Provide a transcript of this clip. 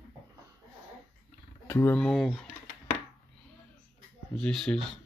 To remove this is.